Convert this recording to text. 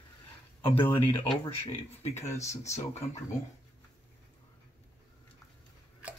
Ability to overshave because it's so comfortable.